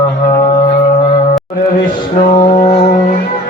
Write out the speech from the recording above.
Vishnu.